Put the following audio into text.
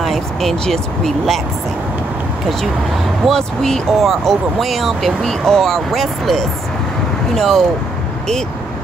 And just relaxing. Because once we are overwhelmed and we are restless, you know, it